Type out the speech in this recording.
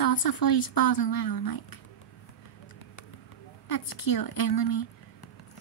Also throw these balls around, like, that's cute. And let me.